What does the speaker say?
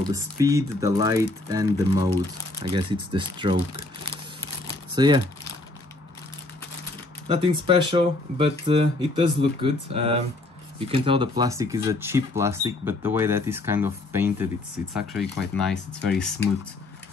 The speed, the light, and the mode. I guess it's the stroke. So yeah, nothing special, but it does look good. You can tell the plastic is a cheap plastic, but the way that is kind of painted, it's actually quite nice. It's very smooth.